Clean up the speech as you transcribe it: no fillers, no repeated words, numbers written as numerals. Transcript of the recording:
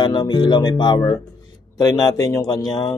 May ilaw, may power. Try natin yung kanyang